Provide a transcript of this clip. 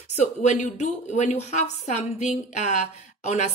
So when you have something on a